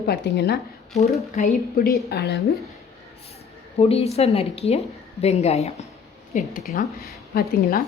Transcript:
பார்த்திங்கன்னா ஒரு கைப்பிடி அளவு பொடிசாக நறுக்கிய வெங்காயம் எடுத்துக்கலாம். பார்த்திங்கன்னா.